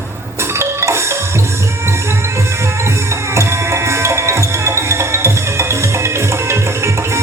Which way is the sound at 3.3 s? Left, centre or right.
Right.